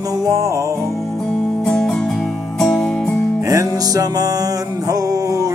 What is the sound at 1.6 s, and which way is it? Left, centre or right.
Music, centre.